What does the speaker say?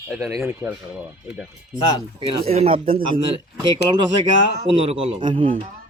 এই দেখেন, এখানে খেয়াল করো বাবা, ওই দেখো। স্যার, এখানে আছে। এখানে মাপ দেন তো। আপনার এই কলমটা হচ্ছে গা 15 কলম। হুম।